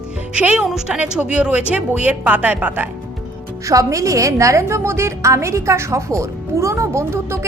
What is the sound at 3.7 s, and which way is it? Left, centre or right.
A woman's voice, right.